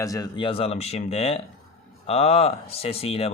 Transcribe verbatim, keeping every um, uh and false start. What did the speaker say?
Yazalım şimdi. A sesiyle.